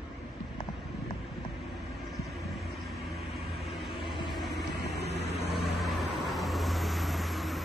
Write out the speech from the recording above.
(no speech)